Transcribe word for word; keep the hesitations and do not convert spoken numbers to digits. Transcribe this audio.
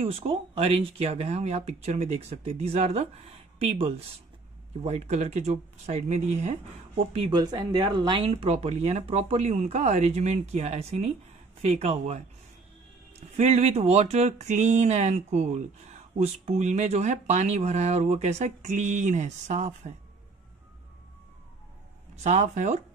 उसको अरेंज किया गया है। हम यहाँ पिक्चर में देख सकते हैं। These are the pebbles, white colour के जो साइड में दिए हैं वो pebbles, and they are lined properly, यानी प्रॉपरली उनका अरेंजमेंट किया, ऐसे नहीं फेंका हुआ है। Filled with water, clean and cool. उस पूल में जो है पानी भरा है और वो कैसा है? क्लीन है, साफ है, साफ है और।